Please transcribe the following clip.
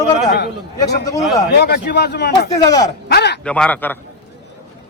बरं का? एक शब्द बोलू का? दोघांची बाजू मांडा. 35,000. द्या, मारा करा.